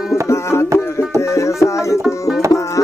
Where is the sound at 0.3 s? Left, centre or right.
Left.